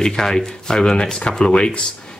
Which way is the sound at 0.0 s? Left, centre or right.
Centre.